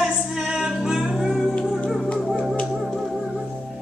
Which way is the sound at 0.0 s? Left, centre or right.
Centre.